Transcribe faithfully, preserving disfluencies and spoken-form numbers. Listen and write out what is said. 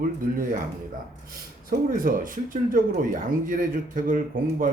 늘려야 합니다. 서울에서 실질적으로 양질의 주택을 공급할